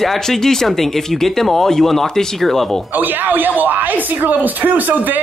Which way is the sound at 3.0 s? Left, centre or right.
Right.